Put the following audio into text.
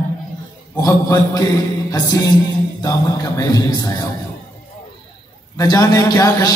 मोहब्बत के हसीन दामन का मैं भी साया हूँ। न जाने क्या।